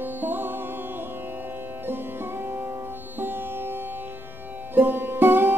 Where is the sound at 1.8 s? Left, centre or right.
Right.